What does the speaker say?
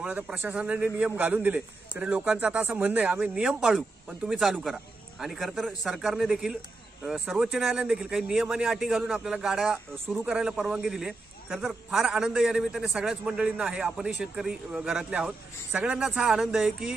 आता प्रशासनाने नियम घालून दिले तरी लोकांचं आता असं म्हणणं आहे, आम्ही नियम पाळू पण तुम्ही चालू करा. आणि खरं तर सरकारने देखील, सर्वोच्च न्यायालयाने देखील काही नियम आणि अटी घालून आपल्याला गाड्या सुरू करायला परवानगी दिली आहे. खरं तर फार आनंद या निमित्ताने सगळ्याच मंडळींना आहे. आपणही शेतकरी घरातले आहोत, सगळ्यांनाच हा आनंद आहे की.